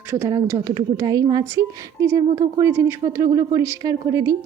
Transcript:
সুতরাং যতটুকু টাইম আছে নিজের মতো করে জিনিসপত্রগুলো পরিষ্কার করে দিই।